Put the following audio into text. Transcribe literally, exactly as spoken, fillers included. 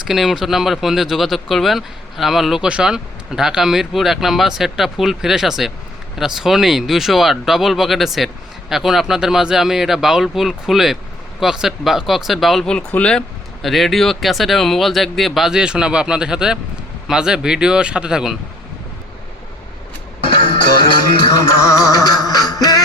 স্ক্রিনে এই মুহূর্তে নাম্বারে ফোন দিয়ে যোগাযোগ করবেন। আর আমার লোকেশন ঢাকা মিরপুর এক নাম্বার। সেটটা ফুল ফ্রেশ আছে। এটা সোনি দুইশো ওয়াট ডবল পকেটের সেট। এখন আপনাদের মাঝে আমি এটা বাউল ফুল খুলে ককসেট ককসেট বাউল ফুল খুলে রেডিও, ক্যাসেট এবং মোবাইল জ্যাক দিয়ে বাজিয়ে শোনাবো আপনাদের সাথে মাঝে। ভিডিওর সাথে থাকুন। করনি ক্ষমা।